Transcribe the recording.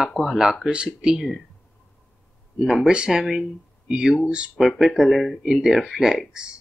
आपको हलाक कर सकती हैं। Number 7, use purple color in their flags.